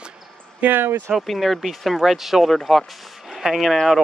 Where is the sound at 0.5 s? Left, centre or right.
Right.